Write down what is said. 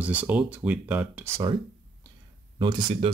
This out with that, sorry. Notice it does.